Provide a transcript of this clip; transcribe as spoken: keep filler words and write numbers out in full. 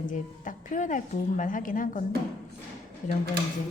이제 딱 표현할 부분만 하긴 한 건데 이런 건 이제.